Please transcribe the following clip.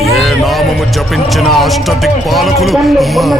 ఏ నామము జపించిన అష్టదిక్పాలకులు.